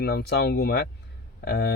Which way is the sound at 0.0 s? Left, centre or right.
Left.